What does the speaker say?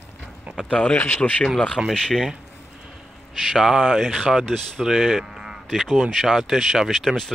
התאריך 30 לחמישי, שעה 11, תיקון, שעה 9:12.